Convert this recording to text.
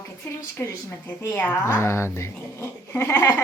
이렇게 트림 시켜주시면 되세요. 아, 네. 네.